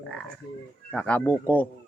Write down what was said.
Saka buko.